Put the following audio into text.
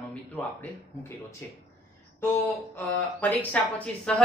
મિત્રો આપણે મૂકેલો છે. તો પરીક્ષા પછી સહજ.